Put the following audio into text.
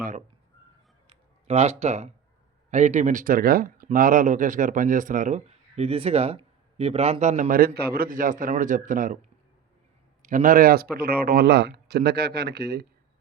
రాష్ట్ర IT మినిస్టర్గా నారా లోకేష్ గారు పనిచేస్తున్నారు. ఈ దిశగా ఈ ప్రాంతాన్ని మరింత అభివృద్ధి చేస్తారని కూడా చెప్తున్నారు. ఎన్ఆర్ఐ హాస్పిటల్ రావడం వల్ల చిన్నకాకానికి.